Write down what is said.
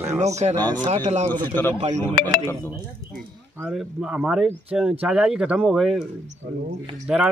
लोग कह रहे हैं 60 लाख रुपए। अरे हमारे चाचा जी खत्म हो गए।